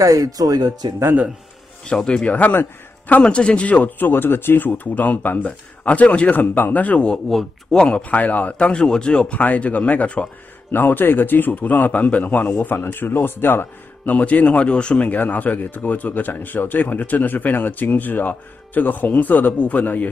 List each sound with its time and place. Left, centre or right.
1.9 s speech: centre
2.3 s speech: left
3.1 s speech: left
6.3 s speech: left; by 8.0 s centre
8.0 s speech: left
9.4 s speech: left
10.7 s speech: left
14.0 s speech: left
15.0 s speech: left